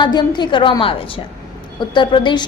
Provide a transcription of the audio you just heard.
માધ્યમથી કરવામાં આવે છે. ઉત્તર પ્રદેશ.